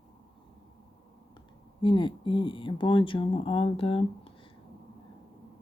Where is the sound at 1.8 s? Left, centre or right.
Centre.